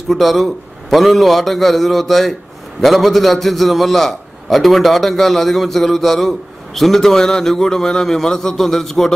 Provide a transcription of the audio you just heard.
చేసుకుంటారు. పనుల్లో ఆటంకాలు ఎదురవుతాయి. గణపతిని అర్చించడం వల్ల అటువంటి ఆటంకాలను అధిగమించగలుగుతారు. సున్నితమైన నిగూఢమైన మీ మనస్తత్వం తెలుసుకోవటం.